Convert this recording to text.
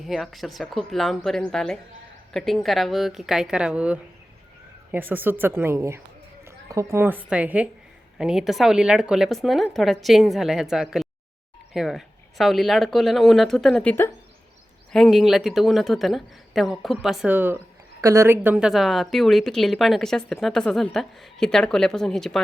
हे अक्षरशः खूप लांबपर्यंत आलं आहे. कटिंग करावं की काय करावं हे असं सुचत नाही आहे. खूप मस्त आहे हे. आणि इथं सावलीला अडकवल्यापासून ना थोडा चेंज झाला ह्याचा कलर. हे बघा, सावलीला अडकवलं ना, उन्हात होतं ना तिथं हँगिंगला, तिथं उन्हात होतं ना, तेव्हा खूप असं कलर एकदम त्याचा पिवळी पिकलेली पानं कशी असतात ना तसा झालता. ही अडकवल्यापासून ह्याची पानं.